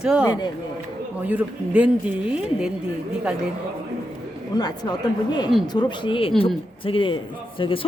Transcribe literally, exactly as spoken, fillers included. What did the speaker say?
네네네. 어, 유럽 낸디, 낸디, 네가 낸. 오늘 아침에 어떤 분이 음. 음. 졸업식 조, 저기 저기.